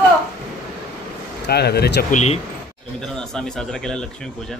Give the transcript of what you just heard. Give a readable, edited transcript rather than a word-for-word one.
काय खातं रे चकुली? तर मित्रांनो, असा आम्ही साजरा केला लक्ष्मीपूजन.